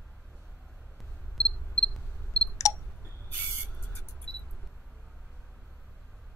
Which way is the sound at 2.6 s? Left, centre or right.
Left.